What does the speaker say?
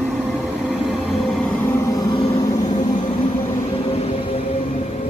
(no speech)